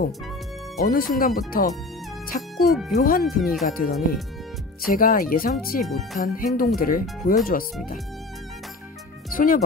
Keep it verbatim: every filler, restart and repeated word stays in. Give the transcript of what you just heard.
어느 순간부터 자꾸 묘한 분위기가 되더니 제가 예상치 못한 행동들을 보여주었습니다. 소녀.